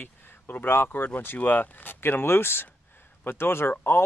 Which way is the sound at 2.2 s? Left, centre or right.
Left.